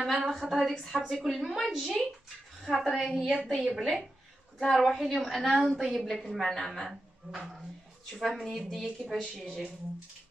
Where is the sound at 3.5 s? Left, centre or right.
Centre.